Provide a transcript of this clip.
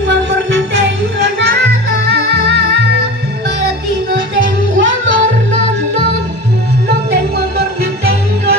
Amor ni tengo nada, para ti no tengo amor, no, no, no tengo amor ni tengo.